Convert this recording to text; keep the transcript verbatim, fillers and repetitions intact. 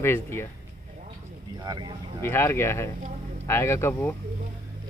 भेज दिया? बिहार गया। बिहार गया है। आएगा कब वो?